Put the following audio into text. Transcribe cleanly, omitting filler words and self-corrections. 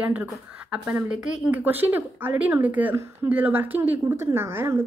இருக்கும். அப்போ நம்மளுக்கு இங்கே கொஷின் ஆல்ரெடி நம்மளுக்கு இதில் ஒர்க்கிங் டே கொடுத்துருந்தாங்க. நம்மளுக்கு.